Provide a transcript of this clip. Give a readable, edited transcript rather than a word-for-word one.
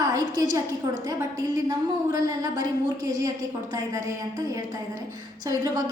5 KG ಅಕ್ಕಿ ಕೊಡುತ್ತೆ, but ಇಲ್ಲಿ ನಮ್ಮ ಊರಲ್ಲೆಲ್ಲ ಬರೀ 3 ಕೆಜಿ ಅಕ್ಕಿ ಕೊಡ್ತಾ ಇದ್ದಾರೆ ಅಂತ ಹೇಳ್ತಾ ಇದ್ದಾರೆ. ಸೊ ಇದ್ರ ಬಗ್ಗೆ.